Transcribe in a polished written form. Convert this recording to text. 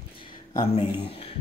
Amém.